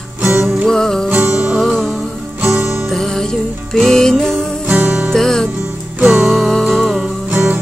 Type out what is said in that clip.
Oh, tayo'y pinagtagpo.